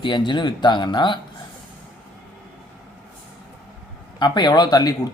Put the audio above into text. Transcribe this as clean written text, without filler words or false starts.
5ன்னு விற்றாங்கன்னா அப்போ எவ்வளோ தள்ளி?